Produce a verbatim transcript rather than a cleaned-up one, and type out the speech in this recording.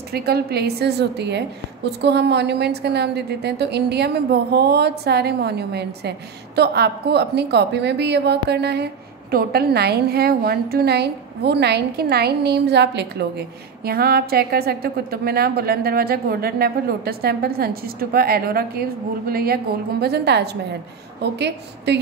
Historical places होती है उसको हम मॉन्यूमेंट्स का नाम दे देते हैं। तो इंडिया में बहुत सारे मॉन्यूमेंट्स हैं, तो आपको अपनी कॉपी में भी ये वर्क करना है। टोटल नाइन है, one two nine, वो नाइन के नाइन नेम्स आप लिख लोगे। यहाँ आप चेक कर सकते हो, कुतुब मीनार, बुलंद दरवाज़ा, golden temple, lotus temple, Sanchi stupa, Ellora caves, Bhool Bhulaiyaa, Gol Gumbaz and Taj Mahal. Okay, तो।